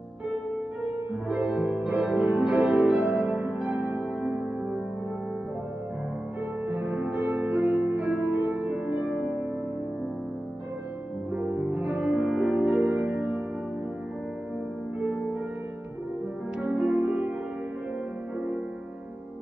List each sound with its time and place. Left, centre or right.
1.3 s music: centre
6.7 s music: centre
11.3 s music: centre
16.6 s music: centre